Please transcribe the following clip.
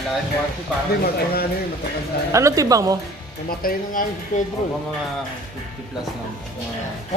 Hindi, mga ano yun, matagal na. Ano timbang mo? Namatay na nga yung si Pedro. Ako mga 50 plus lang. Mga